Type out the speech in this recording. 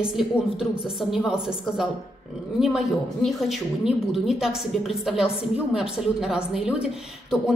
Если он вдруг засомневался и сказал: не мое, не хочу, не буду, не так себе представлял семью, мы абсолютно разные люди, то он